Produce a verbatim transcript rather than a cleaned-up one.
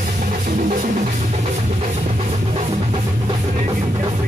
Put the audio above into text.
(no speech)